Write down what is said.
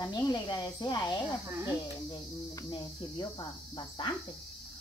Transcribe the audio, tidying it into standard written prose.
También le agradecí a ella porque me sirvió bastante.